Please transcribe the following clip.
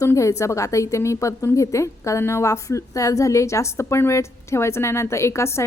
घ्यायचा. बघा, आता इथे मी परतून घेते, कारण वाफ तयार झाली. जास्त पण वेळ ठेवायचं नाही, नंतर एकाच साईड.